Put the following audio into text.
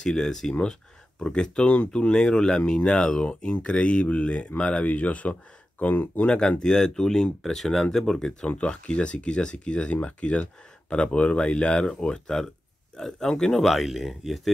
Así le decimos, porque es todo un tul negro laminado, increíble, maravilloso, con una cantidad de tul impresionante, porque son todas quillas y quillas y quillas y más quillas para poder bailar o estar, aunque no baile y esté.